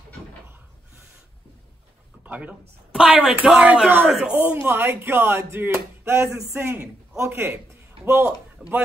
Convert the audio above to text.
Pirate dollars? Pirate dollars! Pirate dollars! Oh my god, dude. That is insane. Okay. Well, by